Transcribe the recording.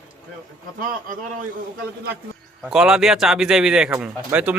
কলা দিয়া চা ভিজাই ভিজাই খামু ভাই। তুমি।